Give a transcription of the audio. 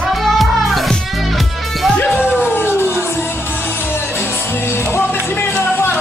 Вот и семейная пара.